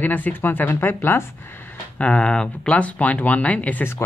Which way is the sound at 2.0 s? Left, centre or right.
Left.